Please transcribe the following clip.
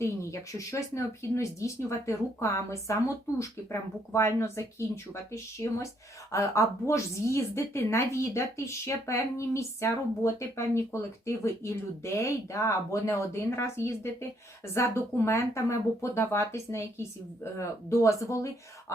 Якщо щось необхідно здійснювати руками, самотужки, прям буквально закінчувати з чимось, або ж з'їздити, навідати ще певні місця роботи, певні колективи і людей, да, або не один раз їздити за документами, або подаватись на якісь дозволи.